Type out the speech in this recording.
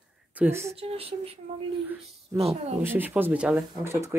Tu jest. Zaczyna się byśmy mogli No, musimy się pozbyć, ale on chciał tylko.